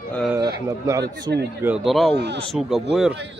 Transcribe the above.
إحنا بنعرض سوق دراو وسوق ابوير.